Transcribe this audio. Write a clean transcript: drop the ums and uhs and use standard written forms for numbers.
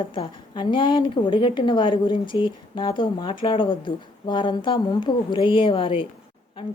అన్యాయానికి ఒడిగట్టిన వారి గురించి నాతో మాట్లాడవద్దు. వారంతా ముంపుకు గురయ్యేవారే.